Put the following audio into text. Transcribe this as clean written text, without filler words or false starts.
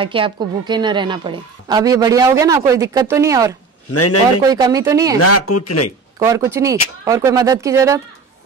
ताकि आपको भूखे न रहना पड़े। अब ये बढ़िया हो गया ना, कोई दिक्कत तो नहीं है? और नहीं, और कोई कमी तो नहीं है ना? कुछ नहीं। और कुछ नहीं? और कोई मदद की जरूरत?